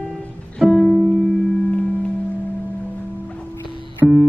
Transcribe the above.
(no speech)